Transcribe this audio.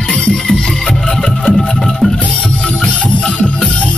(no speech)